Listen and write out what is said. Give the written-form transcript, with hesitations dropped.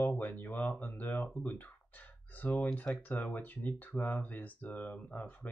When you are under Ubuntu. So in fact, what you need to have is the following.